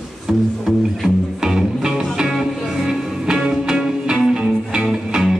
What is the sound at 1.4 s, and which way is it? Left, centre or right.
Music, centre.